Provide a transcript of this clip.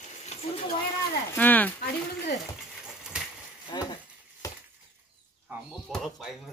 குறுக்க போயிடாத. அடி விழுந்துரு. அம்மா போற.